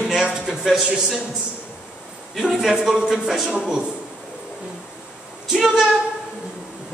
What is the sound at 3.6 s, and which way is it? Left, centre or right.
Speech, centre.